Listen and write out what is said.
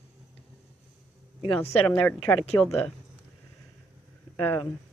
You're going to set them there to try to kill the